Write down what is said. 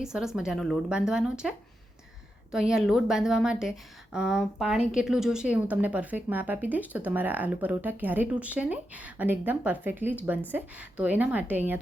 સરસ મજાનો લોટ બાંધવાનો છે. તો અહીંયા લોટ બાંધવા માટે પાણી કેટલું જોશે એ હું તમને પરફેક્ટ માપ આપી દઈશ, તો તમારા આલુ પરોઠા ક્યારેય તૂટશે નહીં અને એકદમ પરફેક્ટલી જ બનશે. તો એના માટે અહીંયા